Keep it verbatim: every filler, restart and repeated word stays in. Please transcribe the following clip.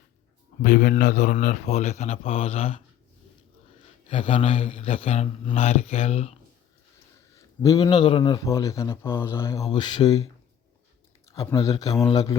বিভিন্ন ধরনের ফল এখানে পাওয়া যায়। এখানে দেখেন নারকেল, বিভিন্ন ধরনের ফল এখানে পাওয়া যায়। অবশ্যই আপনাদের কেমন লাগলো?